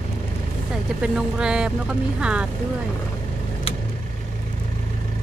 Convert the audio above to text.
แต่จะเป็นโรงแรมแล้วก็มีหาดด้วย